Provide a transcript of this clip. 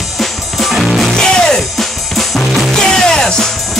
Yeah! Yes!